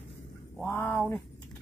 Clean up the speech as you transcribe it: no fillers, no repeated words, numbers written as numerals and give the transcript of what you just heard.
Wow nih.